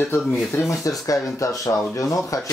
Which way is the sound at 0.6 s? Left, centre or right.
Left.